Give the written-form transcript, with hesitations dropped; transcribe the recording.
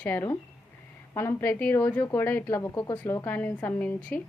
మనం ప్రతిరోజు కూడా ఇట్లా ఒక్కొక్క శ్లోకాన్ని సంబంధించి.